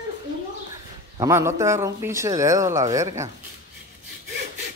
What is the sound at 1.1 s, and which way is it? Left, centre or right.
Speech, centre.